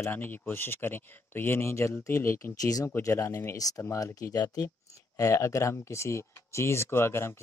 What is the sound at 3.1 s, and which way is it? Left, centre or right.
Speech, left.